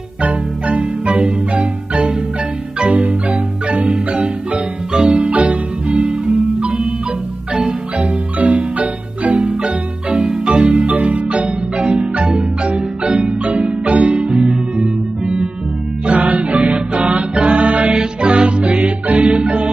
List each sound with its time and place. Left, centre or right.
0.2 s music: right
2.8 s marimba: right
4.1 s music: right
5.9 s music: centre
7.5 s marimba: right
8.4 s marimba: right
9.3 s marimba: right
10.2 s marimba: centre
10.5 s marimba: right
11.4 s marimba: right
16.1 s music: right